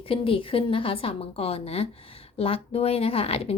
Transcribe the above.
ขึ้นดีขึ้นนะคะชาวมังกรนะ รักด้วยนะคะ อาจจะเป็น